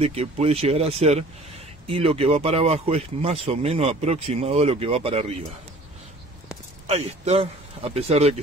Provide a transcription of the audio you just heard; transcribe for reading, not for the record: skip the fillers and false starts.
Que puede llegar a ser, y lo que va para abajo es más o menos aproximado a lo que va para arriba. Ahí está, a pesar de que